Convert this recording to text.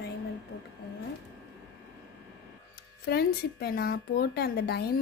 Diamond போட்டுக்கோங்க. Friends, இப்போ நான் போட்ட அந்த டைமண்ட்.